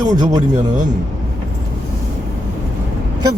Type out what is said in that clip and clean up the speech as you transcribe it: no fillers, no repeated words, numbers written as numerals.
을 줘버리면은 그냥.